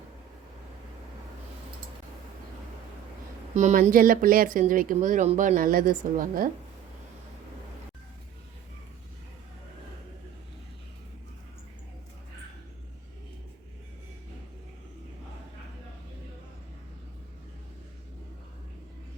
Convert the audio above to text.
நம்ம மஞ்சளில் பிள்ளையார் செஞ்சு வைக்கும்போது ரொம்ப நல்லது சொல்லுவாங்க.